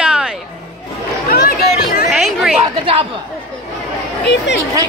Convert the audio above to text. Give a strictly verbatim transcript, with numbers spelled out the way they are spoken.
Guy. Angry. Ethan.